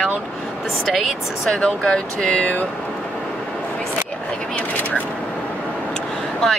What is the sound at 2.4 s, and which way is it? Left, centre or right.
Speech, left.